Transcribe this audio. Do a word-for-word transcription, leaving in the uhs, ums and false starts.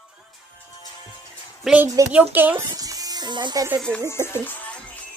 Played video games.